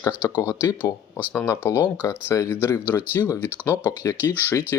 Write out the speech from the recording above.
Такого типу основна поломка – це відрив дротів від кнопок, які вшиті.